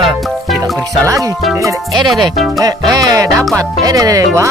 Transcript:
Kita periksa lagi. Dapat. Wow.